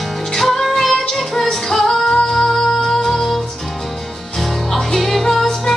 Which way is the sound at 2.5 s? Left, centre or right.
Centre.